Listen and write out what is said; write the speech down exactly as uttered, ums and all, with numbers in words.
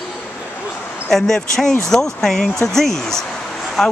And they've changed those paintings to these. I